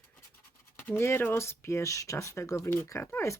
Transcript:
Nie rozpieszcza, z tego wynika. To jest